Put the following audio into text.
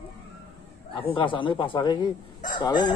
Aku ngrasakne pasare iki soalnya.